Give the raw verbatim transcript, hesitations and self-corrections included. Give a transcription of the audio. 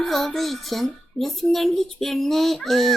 Olduğu için resimlerin hiçbirini e,